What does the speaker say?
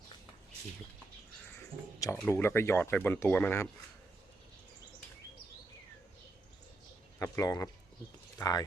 เจาะรูแล้วก็หยอดไปบนตัวมันนะครับ รับรองครับ ตาย